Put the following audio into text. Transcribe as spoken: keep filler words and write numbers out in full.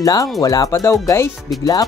Lang, wala pa daw guys. Bigla.